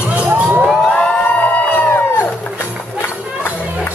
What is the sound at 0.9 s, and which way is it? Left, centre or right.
Crowd, left.